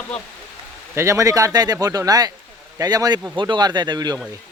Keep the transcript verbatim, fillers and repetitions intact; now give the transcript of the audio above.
त्याच्यामध्ये काढता येते फोटो. नाही, त्याच्यामध्ये फोटो काढता येते व्हिडिओमध्ये.